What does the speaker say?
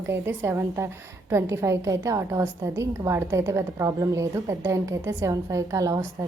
అయితే 7:25కి అయితే ఆటో వస్తుంది. ఇంక వాడితో అయితే పెద్ద ప్రాబ్లం లేదు. పెద్ద ఆయనకైతే 7:05కి అలా వస్తుంది.